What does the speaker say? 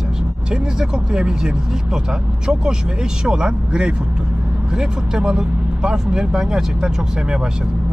Teninizde koklayabileceğiniz ilk nota çok hoş ve ekşi olan greyfurt'tur. Greyfurt temalı parfümleri ben gerçekten çok sevmeye başladım.